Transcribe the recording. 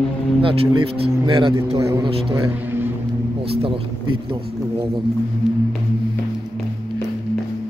Znači, lift ne radi, to je ono što je ostalo bitno u ovom.